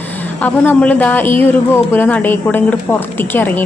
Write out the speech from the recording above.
അപ്പോൾ നമ്മളിതാ ഈ ഒരു ഗോപുര നടയിൽ കൂടെ ഇങ്ങോട്ട് പുറത്തേക്ക് ഇറങ്ങി.